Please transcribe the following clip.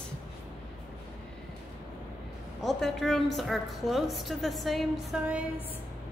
All bedrooms are close to the same size.